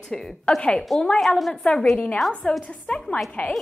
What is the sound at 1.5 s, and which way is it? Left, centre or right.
Speech, centre.